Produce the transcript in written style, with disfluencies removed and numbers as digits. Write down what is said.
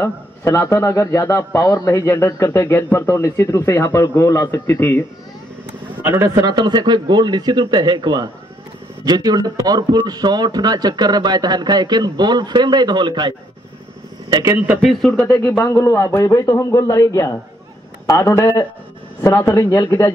सनातन अगर ज्यादा पावर नहीं जनरेट करते गेंद पर तो निश्चित रूप से यहाँ पर गोल आ सकती थी। और सनातन से कोई गोल निश्चित रूप से है कुआ जुदी उन्हें पावरफुल शॉट ना चक्कर रे बाय तहन खाए एकेन बॉल फ्रेम रे दोहो लेखाय एकेन तपी शूट करते कि बांग गोलुआ बई बई तो हम गोल दाड़े गया। और उन्हें सनातन नेल किदा।